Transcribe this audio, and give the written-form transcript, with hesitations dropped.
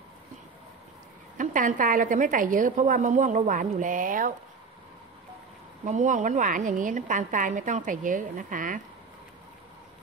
น้ำตาลทรายเราจะไม่ใส่เยอะเพราะว่ามะม่วงเราหวานอยู่แล้ว มะม่วงหวานๆอย่างนี้น้ำตาลทรายไม่ต้องใส่เยอะนะคะ